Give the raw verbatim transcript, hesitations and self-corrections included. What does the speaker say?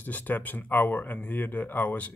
The steps an hour, and here the hours.